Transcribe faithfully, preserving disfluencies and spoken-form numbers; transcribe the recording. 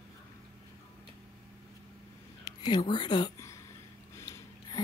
It right up.